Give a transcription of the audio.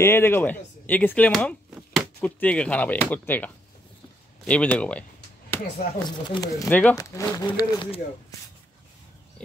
ये देखो भाई, ये किसके लिए मालूम? कुत्ते का खाना भाई, कुत्ते का। ये भी देखो भाई, देखो।